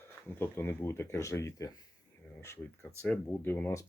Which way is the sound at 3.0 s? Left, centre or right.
Left.